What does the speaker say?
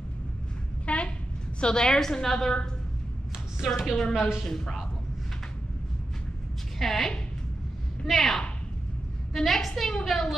Okay, so there's another circular motion problem. Okay, now the next thing we're going to